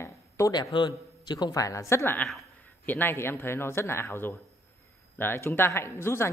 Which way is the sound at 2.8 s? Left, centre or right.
Left.